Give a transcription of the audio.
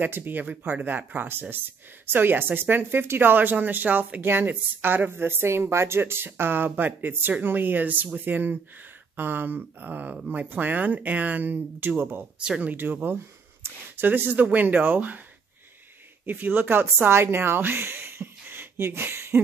Got to be every part of that process. So yes, I spent $50 on the shelf. Again, it's out of the same budget, but it certainly is within my plan and doable, certainly doable. So this is the window. If you look outside now, you can